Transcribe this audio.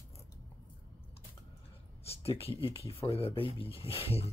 Sticky icky for the baby.